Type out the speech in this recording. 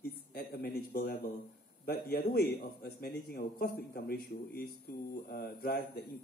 It's at a manageable level. But the other way of us managing our cost-to-income ratio is to drive the